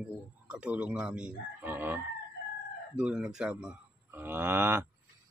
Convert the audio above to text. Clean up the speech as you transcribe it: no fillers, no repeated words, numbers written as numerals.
Ko, katulong namin. Oo. Doon na nagsama. Ah.